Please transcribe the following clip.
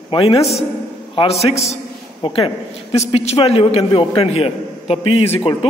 Minus R6. Okay, this pitch value can be obtained here. The P is equal to